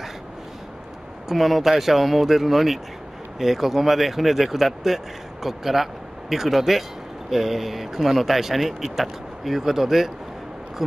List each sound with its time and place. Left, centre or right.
1.3 s speech: centre